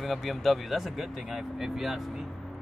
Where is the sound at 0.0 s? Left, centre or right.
Centre.